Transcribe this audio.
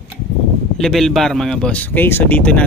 Level bar mga boss. Okay, so dito